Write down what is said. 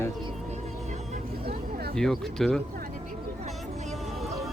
Yoktu.